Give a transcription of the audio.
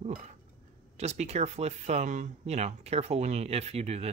Ooh. Just be careful if, you know, careful when you, if you do this.